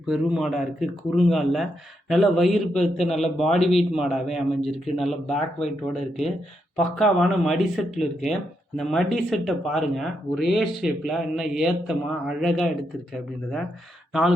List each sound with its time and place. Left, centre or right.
0.0 s speech: centre
14.1 s speech: centre